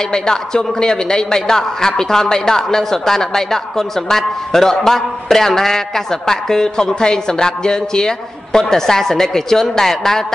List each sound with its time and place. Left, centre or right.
0.1 s a man's voice: centre